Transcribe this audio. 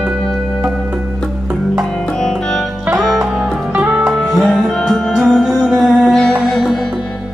예쁜 두 눈에.